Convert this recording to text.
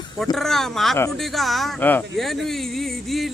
ಕೊಟ್ರ ಮಾಕುಂಡೀಗ ಏನು. ಇದು.